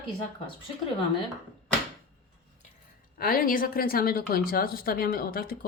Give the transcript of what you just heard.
Taki zakwas przykrywamy, ale nie zakręcamy do końca, zostawiamy o tak, tylko.